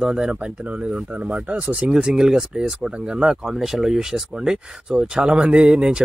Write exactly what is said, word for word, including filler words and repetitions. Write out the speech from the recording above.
సమర్థవంతమైన పనితనం అనేది ఉంటుంది అనమాట. సో సింగిల్ సింగిల్గా స్ప్రే చేసుకోవడం కన్నా కాంబినేషన్లో యూస్ చేసుకోండి. సో చాలామంది నేను.